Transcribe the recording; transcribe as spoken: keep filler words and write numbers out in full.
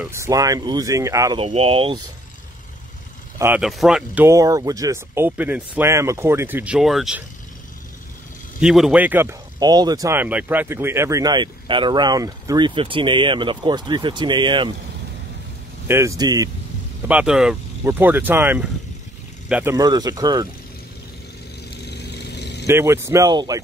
Slime oozing out of the walls. Uh, the front door would just open and slam, according to George. He would wake up all the time, like practically every night at around three fifteen A M And of course, three fifteen A M is the about the reported time that the murders occurred. They would smell like